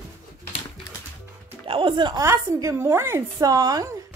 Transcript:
That was an awesome good morning song.